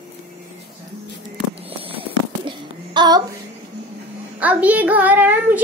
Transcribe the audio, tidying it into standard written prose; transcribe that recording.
अब ये घर है मुझे।